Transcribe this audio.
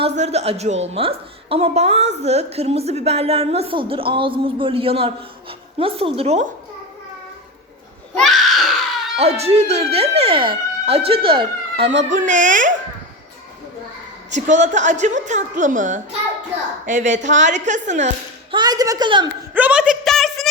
Bazıları da acı olmaz. Ama bazı kırmızı biberler nasıldır? Ağzımız böyle yanar. Nasıldır o? Acıdır değil mi? Acıdır. Ama bu ne? Çikolata acı mı tatlı mı? Tatlı. Evet, harikasınız. Haydi bakalım robotik dersine.